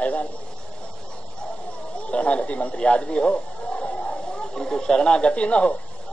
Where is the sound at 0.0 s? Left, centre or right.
Left.